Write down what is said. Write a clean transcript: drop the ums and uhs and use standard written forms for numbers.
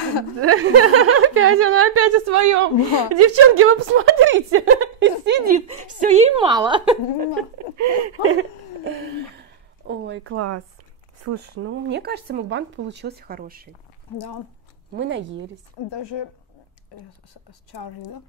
Опять она опять о своем. Девчонки, вы посмотрите. Сидит. Все ей мало. Ой, класс. Слушай, ну, мне кажется, мукбанг получился хороший. Да. Мы наелись. Даже с Чарли, да?